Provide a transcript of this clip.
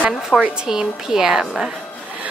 10:14 p.m.